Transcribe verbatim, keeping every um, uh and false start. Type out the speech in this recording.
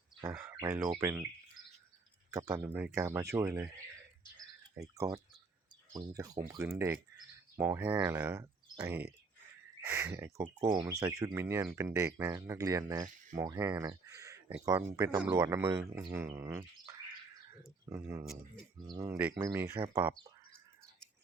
อ่ะ ไมโลเป็น กัปตันอเมริกามาช่วยเลย ไอ้ก๊อต มึงจะข่มขืนเด็กมห้าเหรอ ไอ้ ไอ้โกโก้มันใส่ชุดมินเนี่ยนเป็นเด็กนะ นักเรียนนะมห้านะ ไอ้ก๊อตมึงเป็นตำรวจนะมึง อือหือ อือหือเด็กไม่มีค่าปรับ